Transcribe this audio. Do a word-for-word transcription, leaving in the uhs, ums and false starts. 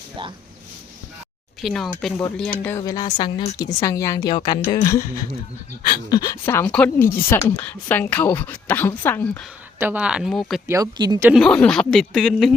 จ้ะ พี่น้องเป็นบทเรียนเด้อเวลาสั่งแนวกินสั่งอย่างเดียวกันเด้อ สามคนนี่สั่งสั่งเขาวตามสั่ง แต่ว่าอันหมูก๋วยเตี๋ยวกินจนนอนหลับได้ตื่นหนึง。